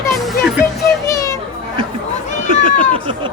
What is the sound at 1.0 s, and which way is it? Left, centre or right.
Children playing, centre.